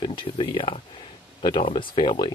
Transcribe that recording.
Into the Adamas family.